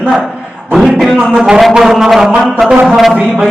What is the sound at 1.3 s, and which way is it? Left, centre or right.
Speech, centre.